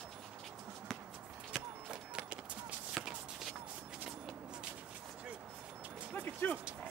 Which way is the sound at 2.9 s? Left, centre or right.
Centre.